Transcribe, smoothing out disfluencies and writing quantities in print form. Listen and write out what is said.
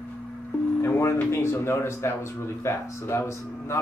And one of the things you'll notice, that was really fast. So that was not